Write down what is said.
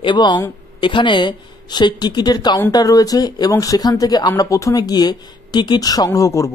এবং এখানে সেই টিকিটের কাউন্টার রয়েছে এবং সেখান থেকে আমরা প্রথমে গিয়ে টিকিট সংগ্রহ করব।